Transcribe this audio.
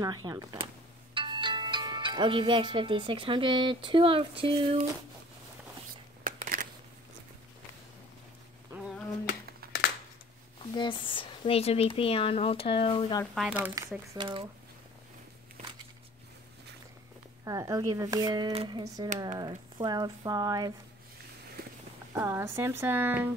Not handle that. LG VX5600, 2 out of 2. This Razer VP on Alto, we got 5 out of 6 though. LG Vieweri is in a 4 out of 5. Samsung.